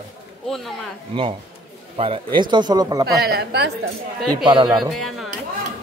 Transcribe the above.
Uno más. No. Para esto solo para la pasta. Para la pasta. Y para el arroz. Ya no hay.